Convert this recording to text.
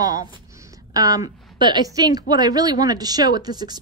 But I think what I really wanted to show with this